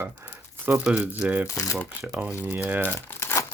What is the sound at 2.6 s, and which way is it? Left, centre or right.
Speech, right.